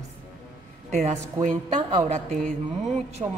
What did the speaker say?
¿Te das cuenta? Ahora te ves mucho